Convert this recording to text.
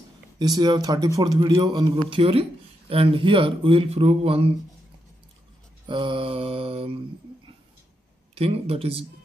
This is our 34th video on group theory, and here we will prove one thing, that is